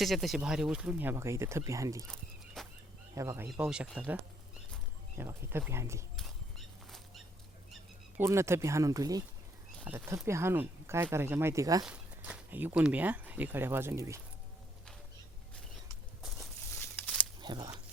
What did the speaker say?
त्याच्या तशी भारी उचलून ह्या बघा इथं थप्पी हाणली. ह्या बघा, ही पाहू शकता का? ह्या बघा, ही थप्पी हाणली, पूर्ण थप्पी हाणून ठेवली. आता थप्पी हाणून काय करायचं माहिती का? इकून बी हा, इकडल्या बाजूने बी. हे बघा.